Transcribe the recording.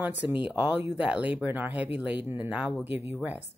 Unto me, all you that labor and are heavy laden, and I will give you rest.